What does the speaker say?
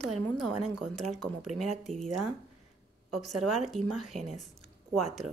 Del mundo van a encontrar como primera actividad observar imágenes, 4.